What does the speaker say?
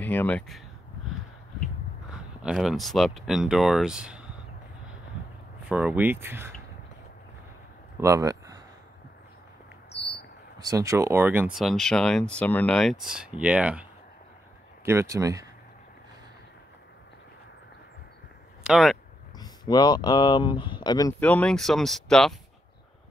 Hammock. I haven't slept indoors for a week. Love it. Central Oregon sunshine, summer nights. Yeah. Give it to me. All right. Well, I've been filming some stuff.